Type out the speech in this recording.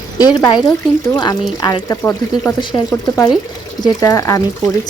এর বাইরেও কিন্তু আমি আরেকটা পদ্ধতির কথা শেয়ার করতে পারি, যেটা আমি করেছি।